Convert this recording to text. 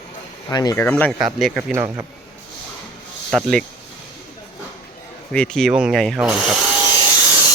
ทางนี้ก็กำลังตัดเหล็กครับพี่น้องครับ ตัดเหล็ก เวทีวงใหญ่เฮานะครับ